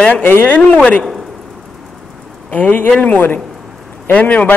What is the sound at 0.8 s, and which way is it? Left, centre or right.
Speech, left.